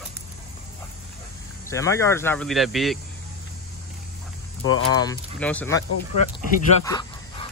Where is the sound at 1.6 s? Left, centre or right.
Centre.